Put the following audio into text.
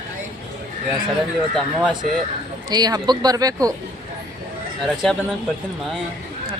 ಈಗ ಸಡನ್ಲಿ ಇವತ್ತು ಅಮಾವಾಸ್ಯೆ. ಈ ಹಬ್ಬಕ್ಕೆ ಬರಬೇಕು. ರಕ್ಷಾಬಂಧನಕ್ಕೆ ಬರ್ತೀನಮ್ಮ.